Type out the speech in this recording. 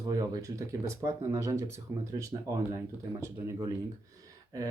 Rozwojowej, czyli takie bezpłatne narzędzie psychometryczne online, tutaj macie do niego link.